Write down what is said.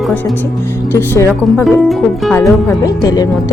কষাচ্ছি, ঠিক সেরকমভাবে খুব ভালোভাবে তেলের মধ্যে।